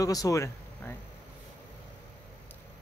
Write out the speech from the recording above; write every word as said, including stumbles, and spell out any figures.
Nước có sôi này. Đấy.